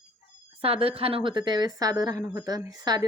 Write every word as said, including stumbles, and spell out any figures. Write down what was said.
साधं खाणं होतं त्यावेळेस, साधं राहणं होतं आणि साधे.